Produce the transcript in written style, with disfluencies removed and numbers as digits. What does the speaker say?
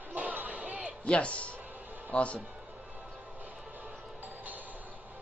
Yes! Awesome.